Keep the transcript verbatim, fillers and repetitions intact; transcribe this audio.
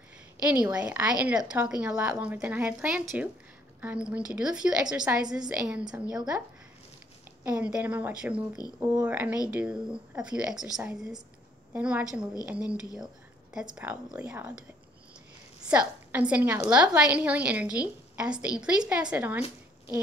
Anyway, I ended up talking a lot longer than I had planned to. I'm going to do a few exercises and some yoga, and then I'm gonna watch a movie. Or I may do a few exercises, then watch a movie, and then do yoga. That's probably how I'll do it. So, I'm sending out love, light, and healing energy. Ask that you please pass it on.